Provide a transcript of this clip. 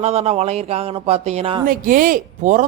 அன்னதானம் வழங்கியிருக்காங்கன்னு பார்த்தீங்கன்னா, இன்னைக்கு.